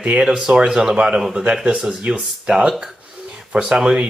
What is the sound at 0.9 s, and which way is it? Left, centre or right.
Speech, right.